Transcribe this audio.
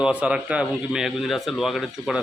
আছে আর একটা, এবং কি মেহগুনির আছে, লোহাগাড়ির চোকার।